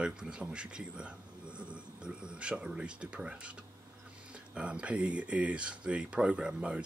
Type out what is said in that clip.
Open as long as you keep the shutter release depressed. P is the program mode.